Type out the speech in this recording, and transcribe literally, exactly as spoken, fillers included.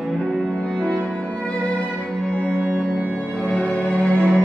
(no speech)